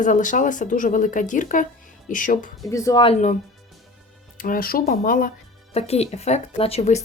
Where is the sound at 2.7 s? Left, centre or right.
Centre.